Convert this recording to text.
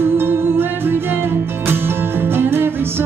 Every day and every